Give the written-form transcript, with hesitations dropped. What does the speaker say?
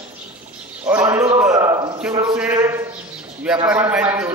और ये लोग मुख्य रूप से व्यापारी माइंड के।